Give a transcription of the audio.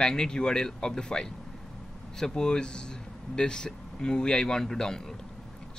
Magnet URL of the file. Suppose this movie I want to download.